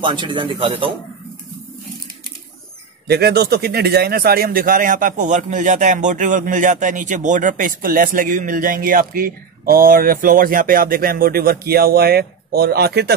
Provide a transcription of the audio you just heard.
5-6 design दिखा देता हूँ। देख रहे हैं दोस्तों कितनी डिजाइनर साड़ी हम दिखा रहे हैं। यहाँ पे आपको वर्क मिल जाता है, एम्ब्रॉयडरी वर्क मिल जाता है, नीचे बॉर्डर पे इसको लेस लगी हुई मिल जाएंगी आपकी, और फ्लावर्स यहाँ पे आप देख रहे हैं एम्ब्रॉयडरी वर्क किया हुआ है। और आखिर तक।